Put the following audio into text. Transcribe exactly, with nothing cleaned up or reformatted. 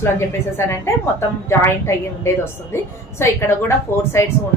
అని చెప్పేసి అంటే మొత్తం జాయింట్ అయ్యి ఉండేది వస్తుంది. సో ఇక్కడ కూడా ఫోర్ సైడ్స్.